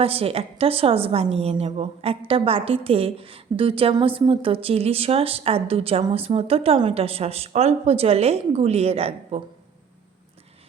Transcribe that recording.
পাশে একটা সস বানিয়ে নেব। একটা বাটিতে 2 চামচ মতো চিলি সস আর 2 চামচ মতো টমেটো সস অল্প জলে গুলিয়ে রাখবো।